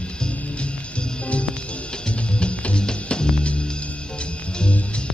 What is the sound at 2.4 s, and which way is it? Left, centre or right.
Music, left.